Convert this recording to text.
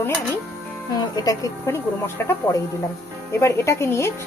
আমি এটাকে একটুখানি গুঁড়ো মশলাটা পরেই দিলাম। এবার এটাকে নিয়ে